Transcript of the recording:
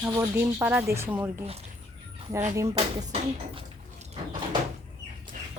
দেখাবো ডিম পাড়া দেশি মুরগি, যারা ডিম পাড়তেছেন।